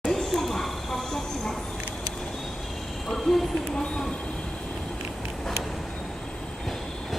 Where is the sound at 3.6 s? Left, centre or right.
Centre.